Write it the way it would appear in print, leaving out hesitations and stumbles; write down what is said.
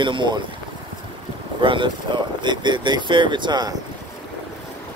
In the morning, around their favorite time.